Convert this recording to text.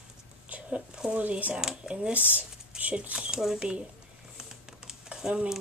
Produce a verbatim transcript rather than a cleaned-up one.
pull these out, and this should sort of be coming.